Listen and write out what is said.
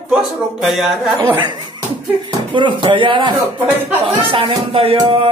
Bos, urung bayaran. Kurang bayaran. Kok mesane ento yo.